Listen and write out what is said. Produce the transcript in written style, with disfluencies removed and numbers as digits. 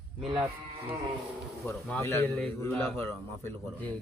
মিলাদ করো, মাহফিল এগুলা। করো, মাহফিল করো। জি।